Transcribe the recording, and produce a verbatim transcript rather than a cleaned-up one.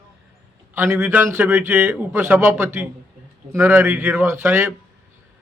आणि विधानसभेचे उपसभापती नरहरी झिरवाळ साहेब.